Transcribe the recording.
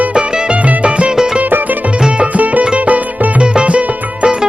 (no speech)